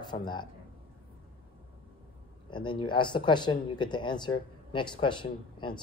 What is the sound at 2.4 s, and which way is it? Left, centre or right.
Speech, centre.